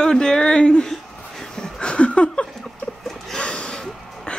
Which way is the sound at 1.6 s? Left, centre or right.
Centre.